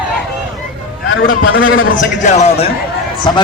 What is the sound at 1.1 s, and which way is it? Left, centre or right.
Speech, left.